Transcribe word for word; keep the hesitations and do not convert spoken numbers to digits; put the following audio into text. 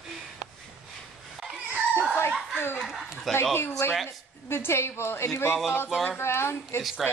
It's like food. It's like, like, oh, he waiting at the table. Anybody falls on the, on the ground, it's scraps.